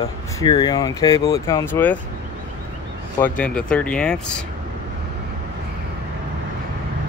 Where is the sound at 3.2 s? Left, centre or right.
Centre.